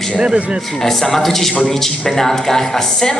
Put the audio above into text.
Sama totiž vodničí v Benátkách a sem.